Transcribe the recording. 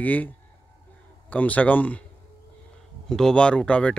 कम से कम 2 बार रोटावेटर।